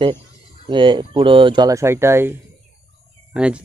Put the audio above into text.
পুরো জলাশয়টাই মানে।